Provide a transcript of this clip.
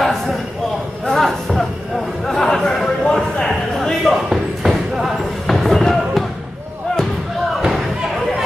Watch that, that's illegal.